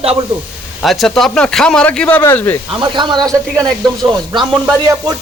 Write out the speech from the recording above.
22। আচ্ছা, তো আপনার খামারে কিভাবে আসবে? আমার খামার আসার ঠিকানা একদম সহজ, ব্রাহ্মণবাড়িয়া।